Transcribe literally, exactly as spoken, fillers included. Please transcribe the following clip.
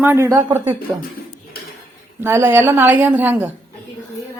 ಮಾಡಿ ಇಡಾಕ್ ಬರ್ತಿತ್ತು. ಎಲ್ಲ ಎಲ್ಲ ನಾಳೆಗೆ ಅಂದ್ರೆ ಹೆಂಗ?